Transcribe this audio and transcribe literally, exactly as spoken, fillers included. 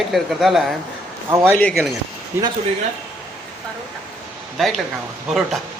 டயட்டில் இருக்கிறதால அவன் வாயிலேயே கேளுங்க. நீ என்ன சொல்லியிருக்கிற? பரோட்டா. டயட்டில் இருக்காங்க, பரோட்டா.